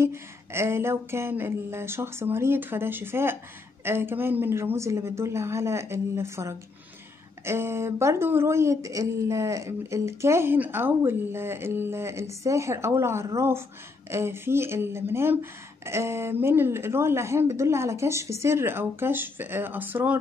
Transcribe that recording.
لو كان الشخص مريض فده شفاء. كمان من الرموز اللي بتدل على الفرج. برضو رؤية الكاهن أو الساحر أو العراف في المنام من الرؤى اللي أحيانا بتدل على كشف سر أو كشف أسرار.